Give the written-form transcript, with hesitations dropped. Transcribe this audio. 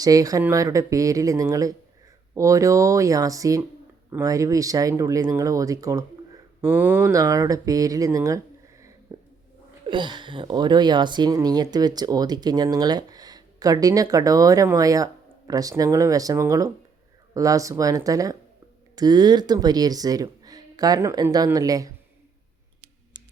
ശൈഖന്മാരുടെ പേരിൽ നിങ്ങൾ ഓരോ യാസീൻ മഗ്‌രിബ് ഇശാഇന്റെ ഉള്ളിൽ നിങ്ങൾ ഓതിക്കോളൂ. മൂന്നാളുടെ പേരിൽ നിങ്ങൾ ഓരോ യാസീൻ നിയ്യത്ത് വെച്ച് ഓതിക്കഴിഞ്ഞാൽ നിങ്ങളെ കഠിന കഠോരമായ പ്രശ്നങ്ങളും വിഷമങ്ങളും അള്ളാഹു സുബ്ഹാനഹു വ തആല തീർത്തും പരിഹരിച്ചു തരും. കാരണം എന്താണെന്നല്ലേ?